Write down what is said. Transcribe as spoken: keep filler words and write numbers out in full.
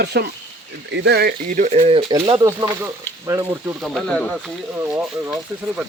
വർഷം ഇത് ഇരു ഏ, എല്ലാ ദിവസവും നമുക്ക് വേണം മുറിച്ചു കൊടുക്കാൻ പറ്റും. അല്ല, ഓഫ് സീസണിൽ.